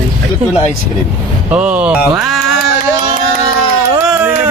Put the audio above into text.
Ikot ko na ice cream. Oh. Wow!